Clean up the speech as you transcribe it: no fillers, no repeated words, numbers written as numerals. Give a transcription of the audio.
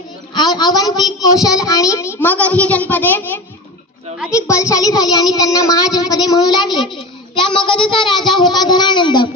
अवंती, कोशल आणि मगध ही जनपदे अधिक बलशाली झाली आणि त्यांना महाजनपदे म्हणू लागले. त्या मगधचा राजा होता धनानंद.